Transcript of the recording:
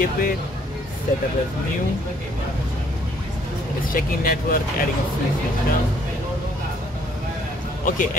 It, set up as new. It's checking network, adding a switch is done. Okay,